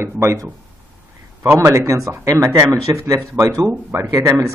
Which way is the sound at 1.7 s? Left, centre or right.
Right.